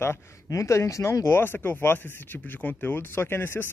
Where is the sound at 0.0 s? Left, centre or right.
Left.